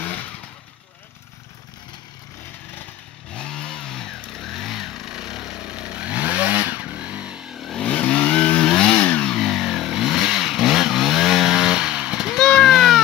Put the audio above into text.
No!